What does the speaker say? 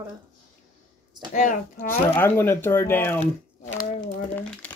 Yeah, So I'm going to throw down. Water.